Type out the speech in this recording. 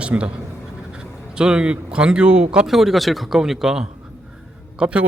있습니다. 저는 여기 광교 카페거리가 제일 가까우니까 카페.